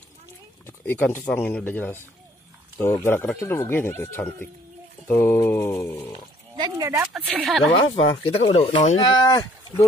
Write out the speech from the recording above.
Ikan cupang ini udah jelas. Tuh gerak-geraknya udah begini tuh, cantik. Tuh. Dan nggak dapat sekarang. Gak apa-apa, kita kan udah namanya.